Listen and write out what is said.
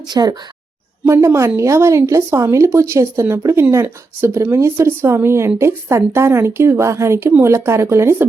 వచ్చారు. మొన్న మా అన్నయ్య వాళ్ళ ఇంట్లో స్వామిలు పూజ చేస్తున్నప్పుడు విన్నాను, సుబ్రహ్మణ్యేశ్వర స్వామి అంటే సంతానానికి వివాహానికి మూలకారకులని.